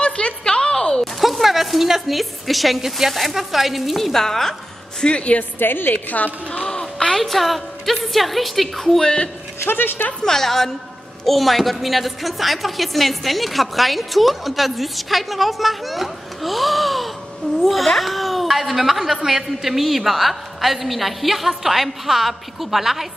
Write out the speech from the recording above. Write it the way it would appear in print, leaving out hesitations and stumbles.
Let's go! Guck mal, was Minas nächstes Geschenk ist. Sie hat einfach so eine Minibar für ihr Stanley Cup. Oh, Alter, das ist ja richtig cool. Schaut euch das mal an. Oh mein Gott, Mina, das kannst du einfach jetzt in den Stanley Cup reintun und dann Süßigkeiten drauf machen. Oh, wow. Also, wir machen das mal jetzt mit der Minibar. Also, Mina, hier hast du ein paar Picoballa heißt.